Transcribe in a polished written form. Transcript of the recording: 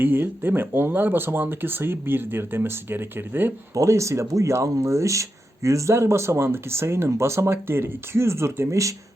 Değil, değil mi? Onlar basamağındaki sayı 1'dir demesi gerekirdi. Dolayısıyla bu yanlış. Yüzler basamağındaki sayının basamak değeri 200'dür demiş.